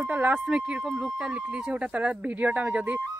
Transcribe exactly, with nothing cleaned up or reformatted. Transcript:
ওটা লাস্ট মে কিরকম লুকটা লিখলিছে, ওটা তারা ভিডিওটা যদি।